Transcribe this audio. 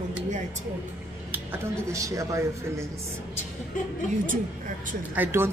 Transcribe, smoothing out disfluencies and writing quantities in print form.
The way I talk. I don't give a shit about your feelings. You do, actually. I don't.